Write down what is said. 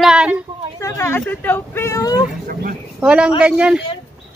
Sarado daw, Pio. Walang ganyan.